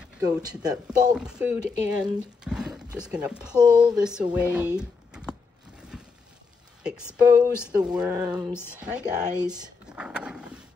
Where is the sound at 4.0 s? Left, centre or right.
Centre.